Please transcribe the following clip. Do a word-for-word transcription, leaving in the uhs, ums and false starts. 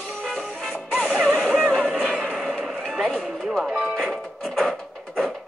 Ready when you are.